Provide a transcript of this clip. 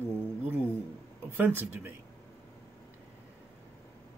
Little offensive to me.